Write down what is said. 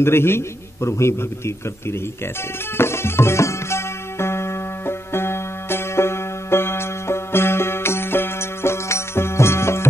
रही और वहीं भक्ति करती रही। कैसे?